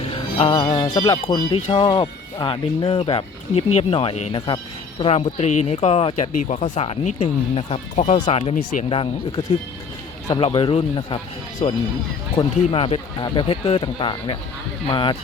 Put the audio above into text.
สำหรับคนที่ชอบดินเนอร์แบบเงียบๆหน่อยนะครับ รามบุตรีนี้ก็จะดีกว่าข้าวสารนิดนึงนะครับเพราะข้าวสารจะมีเสียงดังอึกทึก สำหรับวัยรุ่นนะครับ ส่วนคนที่มา backpacker ต่างๆเนี่ยมา